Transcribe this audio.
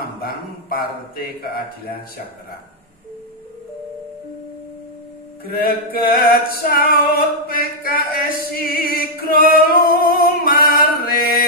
Lambang Partai Keadilan Sejahtera. Greget saut PKS sigra lumare.